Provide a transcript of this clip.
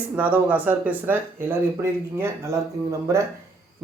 நான் தான் உங்கள் அசார் பேசுகிறேன். எல்லோரும் எப்படி இருக்கீங்க? நல்லா இருக்கீங்க நம்புகிறேன்.